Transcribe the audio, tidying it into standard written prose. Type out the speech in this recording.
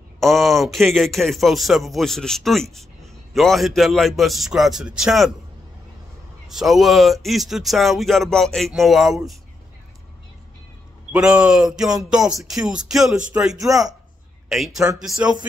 King AK47, voice of the streets. Y'all hit that like button, subscribe to the channel. So, Easter time, we got about 8 more hours. But, Young Dolph's accused killer, straight drop, ain't turned himself